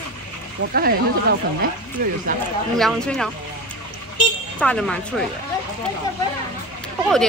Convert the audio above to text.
我刚才也是吃到粉呢，这个有啥？两千条，炸的蛮脆的，不过有点。